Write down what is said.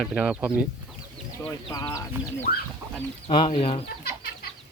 พี่น้อง พอมี ซอยปลาอันนี้ อัน อ๋อ อีหยัง